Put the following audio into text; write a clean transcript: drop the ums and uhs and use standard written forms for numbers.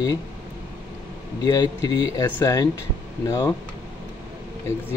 DI3 assigned. Now exit.